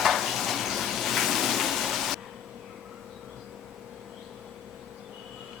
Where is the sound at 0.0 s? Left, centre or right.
Centre.